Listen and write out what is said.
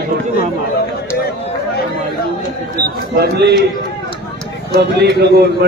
Public.